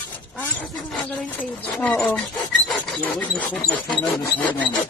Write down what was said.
Ah, kasi gumagalaw yung table. Oo. Yeah, let me put my tremendous weight on it.